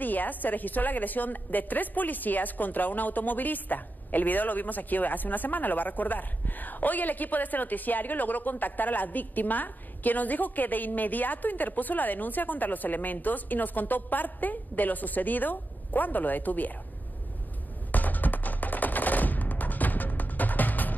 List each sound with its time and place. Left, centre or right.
0.0 s a woman's voice: left
17.9 s music: left